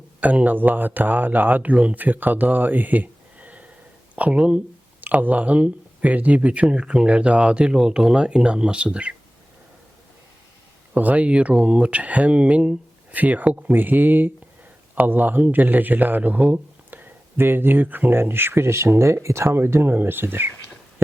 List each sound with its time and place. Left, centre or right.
0.2 s a man's voice: right
4.9 s speech: right
10.9 s a man's voice: right
19.5 s a man's voice: right